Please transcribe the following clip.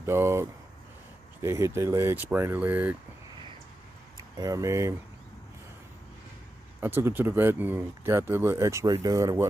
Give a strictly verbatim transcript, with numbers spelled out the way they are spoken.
Dog. They hit their leg, sprained their leg. You know what I mean? I took her to the vet and got the little x-ray done and whatnot.